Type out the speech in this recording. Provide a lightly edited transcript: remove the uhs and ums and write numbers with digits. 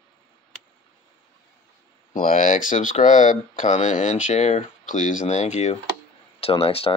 Like, subscribe, comment, and share, please and thank you. Till next time.